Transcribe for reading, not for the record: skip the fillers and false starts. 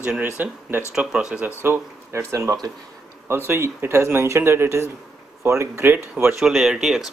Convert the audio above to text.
Generation desktop processor. So let's unbox it. Also, it has mentioned that it is for a great virtual reality.